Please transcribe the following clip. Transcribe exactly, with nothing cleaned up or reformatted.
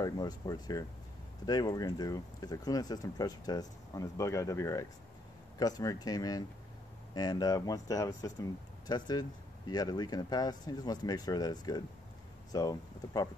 Motorsports here. Today what we're going to do is a coolant system pressure test on this Bugeye W R X. Customer came in and uh, wants to have a system tested. He had a leak in the past. He just wants to make sure that it's good. So with the proper